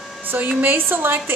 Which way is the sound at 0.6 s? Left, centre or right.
Right.